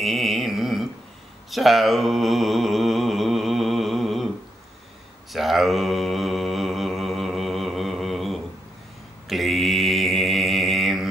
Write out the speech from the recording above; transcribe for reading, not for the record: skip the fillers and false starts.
సౌ సౌ క్లీం.